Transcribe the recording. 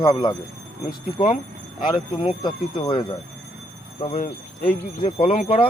ভাব লাগে, মিষ্টি কম আর একটু মুখটা তিতো হয়ে যায়। তবে এই যে কলম করা।